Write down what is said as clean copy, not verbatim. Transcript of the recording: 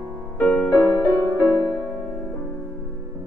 (no speech)